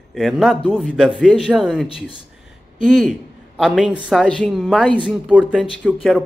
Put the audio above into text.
Na dúvida, veja antes. E a mensagem mais importante que eu quero